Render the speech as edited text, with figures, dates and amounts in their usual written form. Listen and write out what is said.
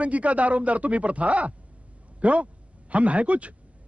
का दारोमदार तुम्ही पर था। क्यों, हम है कुछ?